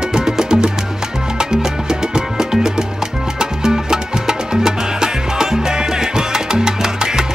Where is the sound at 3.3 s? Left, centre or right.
Centre.